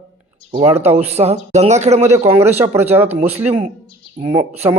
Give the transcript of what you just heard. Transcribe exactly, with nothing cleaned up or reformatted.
वाढता उत्साह. गंगाखेडमध्ये काँग्रेसच्या प्रचारात मुस्लिम म- समाज.